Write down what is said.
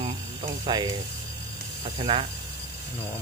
ต้องใส่ ภาชนะ หนู